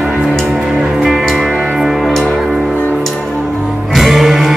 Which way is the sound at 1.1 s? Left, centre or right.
Centre.